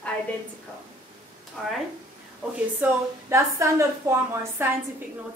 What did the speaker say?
Identical. Alright? Okay, so that standard form or scientific notation.